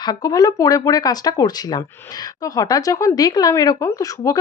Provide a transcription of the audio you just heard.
ভাগ্য ভালো পড়ে পড়ে কাজটা করছিলাম। তো হঠাৎ যখন দেখলাম এরকম, তো শুভকে।